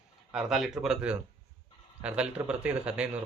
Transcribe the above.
ಅರ್ಧ ಲೀಟ್ರ್ ಬರುತ್ತೆ ಇದು. ಅರ್ಧ ಲೀಟ್ರ್ ಬರುತ್ತೆ. ಇದಕ್ಕೆ 1500.